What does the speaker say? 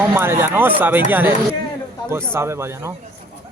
ပါတယ်ဗျာနော်စာပေကြီးကလည်းဘောစားပဲပါဗျာနော်။